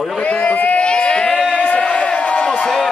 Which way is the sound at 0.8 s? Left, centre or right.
Left.